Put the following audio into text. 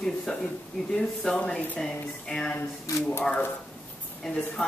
You do so many things, and you are in this